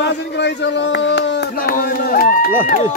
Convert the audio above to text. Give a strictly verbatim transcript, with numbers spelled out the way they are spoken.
ल।